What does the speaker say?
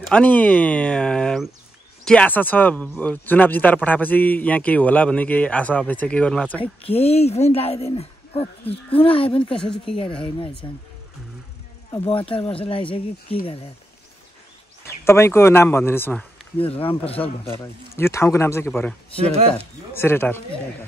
अनि के आशा छ चुनाव जिताएर पठाएपछि यहाँ केही होला भन्ने केही आशा अपेक्षा के गर्नुभएको छ? केही पनि लाग्दैन। कुन आए पनि कसरी के गरेर छैन अहिलेसम्म। अब 72 वर्ष लागिसक्यो, के गरेर। तपाईँको नाम भनिदिनुहोस् न। मेरो रामप्रसाद भट्टराई। यो ठाउँको नाम चाहिँ के पर्यो? सेरेटार। सेरेटार।